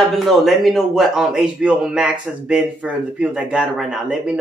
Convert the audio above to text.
Below, let me know what HBO Max has been for the people that got it right now. Let me know.